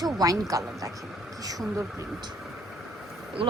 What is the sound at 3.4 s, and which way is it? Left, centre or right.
Speech, right.